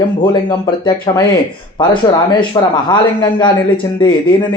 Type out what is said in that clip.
స్వయంభూలింగం ప్రత్యక్షమై పరశురామేశ్వర మహాలింగంగా నిలిచింది. దీనిని